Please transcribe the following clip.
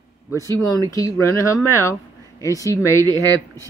But she wanted to keep running her mouth, and she made it happen.